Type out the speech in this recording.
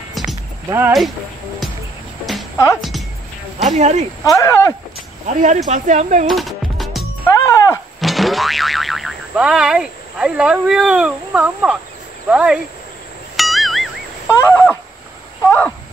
බයි. ආ? හරි හරි. හරි හරි පස්සේ හම්බෙමු. ආ! Bye. I love you. උම්මා උම්මා. Bye. ආ! ආ!